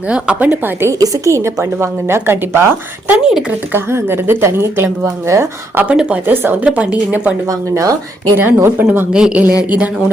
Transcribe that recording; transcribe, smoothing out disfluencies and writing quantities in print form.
அப்படின்னு பார்த்து இசக்கி என்ன பண்ணுவாங்கன்னா கண்டிப்பா தண்ணி எடுக்கிறதுக்காக அங்கிருந்து தனியாக கிளம்புவாங்க. அப்படின்னு பார்த்து சவுந்தரபாண்டி என்ன பண்ணுவாங்கன்னா நேராக நோட் பண்ணுவாங்க, இல்லை இதான்.